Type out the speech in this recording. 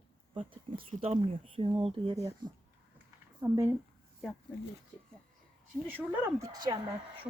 Batırtma, su damlıyor. Suyun olduğu yere yapma. Tam benim yaptığım yere çekme. Şimdi şuralara mı dikeceğim ben? Şu